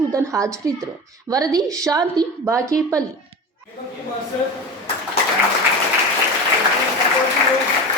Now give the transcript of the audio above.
ಮಧುಸೂದನ್ ಹಾಜರಿದ್ದರು. ವರದಿ ಶಾಂತಿ Bagepalli. Kumar sir.